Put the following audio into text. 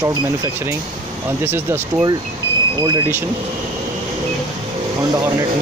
Stopped manufacturing. And this is the old edition Honda Hornet.